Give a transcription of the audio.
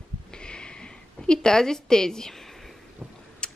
И тази с тези.